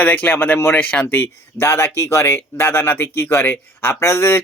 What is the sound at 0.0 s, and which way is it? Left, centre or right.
Speech, left.